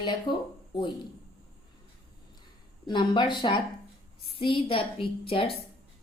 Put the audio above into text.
লেখো ওই। Number 7, see the pictures.